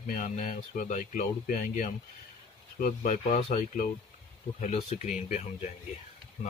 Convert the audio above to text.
में आना है। उसके बाद आई क्लाउड पे आएंगे हम, उसके बाद बाईपास आई क्लाउड तो हेलो स्क्रीन पे हम जाएंगे।